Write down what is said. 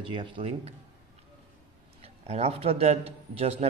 GApps link, and after that just